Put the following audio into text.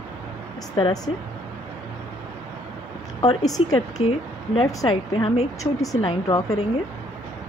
इस तरह से। और इसी कट के लेफ़्ट साइड पे हम एक छोटी सी लाइन ड्रॉ करेंगे।